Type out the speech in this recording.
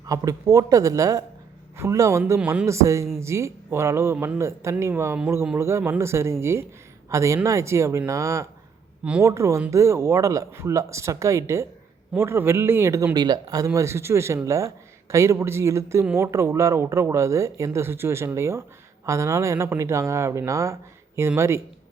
அப்படி போட்டதில் ஃபுல்லாக வந்து மண் சரிஞ்சு, ஓரளவு மண் தண்ணி முழுக முழுக மண் சரிஞ்சு அது என்ன ஆயிடுச்சு அப்படின்னா, மோட்ரு வந்து ஓடலை, ஃபுல்லாக ஸ்ட்ரக் ஆகிட்டு மோட்ரை வெளிலையும் எடுக்க முடியல. அது மாதிரி சுச்சுவேஷனில் கயிறு பிடிச்சி இழுத்து மோட்ரை உள்ளார விட்றக்கூடாது எந்த சுச்சுவேஷன்லேயும். அதனால் என்ன பண்ணிட்டாங்க அப்படின்னா, இது மாதிரி.